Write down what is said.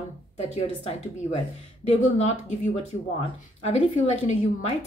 that you're destined to be with. They will not give you what you want. I really feel like, you know, you might